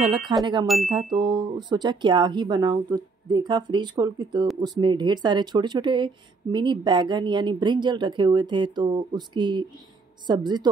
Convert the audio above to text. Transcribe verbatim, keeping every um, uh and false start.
अलग खाने का मन था तो सोचा क्या ही बनाऊं, तो देखा फ्रिज खोल के तो उसमें ढेर सारे छोटे छोटे मिनी बैगन यानी ब्रिंजल रखे हुए थे, तो उसकी सब्ज़ी तो।